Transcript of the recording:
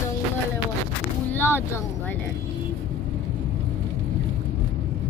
जंगल है, पूरा जंगल है।